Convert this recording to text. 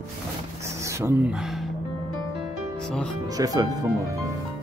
Das ist schon Sache. Chef, komm mal her.